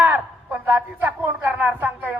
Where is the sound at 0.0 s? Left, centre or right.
Right.